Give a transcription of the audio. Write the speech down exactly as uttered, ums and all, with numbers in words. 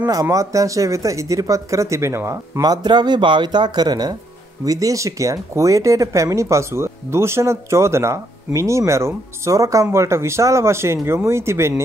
අමාත්‍යාංශය වෙත ඉදිරිපත් කර තිබෙනවා. මත්ද්‍රව්‍ය භාවිතා කරන විදේශිකයන් කුවේටයට පැමිණි පසුව දූෂණ චෝදනා, මිනී මැරුම්, සොරකම් වලට විශාල වශයෙන් යොමු වී තිබෙන්නේ.